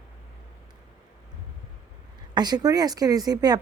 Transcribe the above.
আশা করি আজকের রেসিপি।